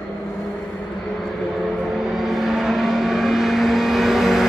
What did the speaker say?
(no speech)